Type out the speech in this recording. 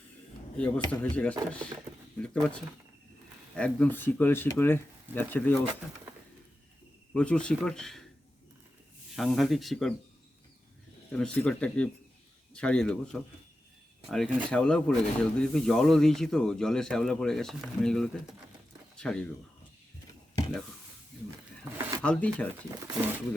এই অবস্থা হয়েছে গাছটার, দেখতে পাচ্ছ একদম শিকড়ে শিকড়ে যাচ্ছে এই অবস্থা। প্রচুর শিকড়, সাংঘাতিক শিকড়। আমি শিকড়টাকে ছাড়িয়ে দেবো সব। আর এখানে শ্যাওলাও পড়ে গেছে, ওদের তো জলও দিয়েছি তো জলে শ্যাওলা পড়ে গেছে, আমি এগুলোকে ছাড়িয়ে দেবো। দেখো হাত দিয়েই ছাড়াচ্ছি, কোনো অসুবিধা।